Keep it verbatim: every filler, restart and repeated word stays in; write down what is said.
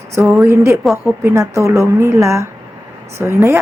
So, hindi po ako pinatulong nila. So, hinayaan.